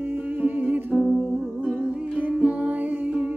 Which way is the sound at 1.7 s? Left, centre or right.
Right.